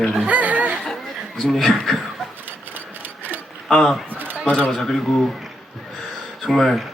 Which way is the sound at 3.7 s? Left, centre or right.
Centre.